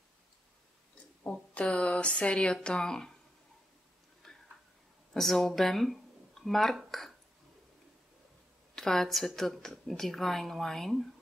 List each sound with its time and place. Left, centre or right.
1.2 s speech: left
4.2 s tick-tock: centre
5.1 s speech: centre
8.7 s speech: centre